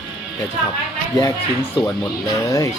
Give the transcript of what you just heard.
แต่จะขับแยกชิ้นส่วนหมดเลย